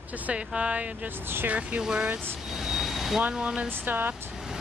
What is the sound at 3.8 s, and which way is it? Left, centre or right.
Speech, right.